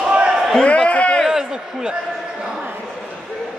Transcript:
Kurwa, co to jest do chuja?